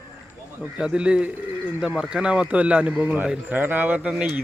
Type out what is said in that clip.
Okay, അതിൽ എന്താ മറക്കാനാവാത്ത വല്ല അനുഭവങ്ങളുണ്ടായിരുന്നു? മറക്കാനാവാത്ത.